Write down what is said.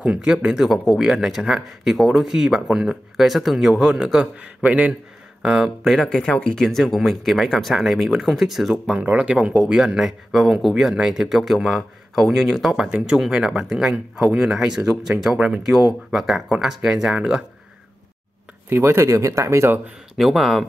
Khủng khiếp đến từ vòng cổ bí ẩn này chẳng hạn, thì có đôi khi bạn còn gây sát thương nhiều hơn nữa cơ. Vậy nên đấy là cái theo ý kiến riêng của mình, cái máy cảm xạ này mình vẫn không thích sử dụng bằng đó là cái vòng cổ bí ẩn này. Và vòng cổ bí ẩn này thì theo kiểu mà hầu như những top bản tiếng Trung hay là bản tiếng Anh hầu như là hay sử dụng dành cho Brian Kyo và cả con Asgenza nữa. Thì với thời điểm hiện tại bây giờ, nếu mà